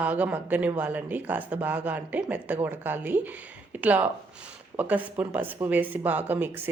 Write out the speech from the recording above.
బాగా మగ్గనివ్వాలండి. కాస్త బాగా అంటే మెత్తగా ఉడకాలి. ఇట్లా ఒక స్పూన్ పసుపు వేసి బాగా మిక్స్.